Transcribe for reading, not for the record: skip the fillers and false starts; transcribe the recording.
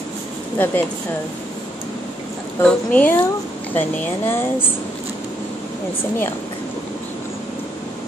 A little bit of oatmeal, bananas, and some milk.